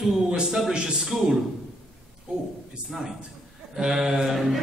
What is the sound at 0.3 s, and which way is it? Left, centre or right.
Speech, centre.